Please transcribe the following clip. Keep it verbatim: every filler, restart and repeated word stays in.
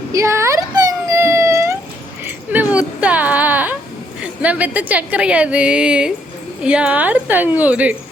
யாரு தங்க? இந்த முத்தா, நான் பெத்த சக்கரையாது. யார் தங்கம்?